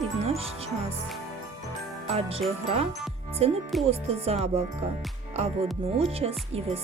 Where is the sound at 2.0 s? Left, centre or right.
Right.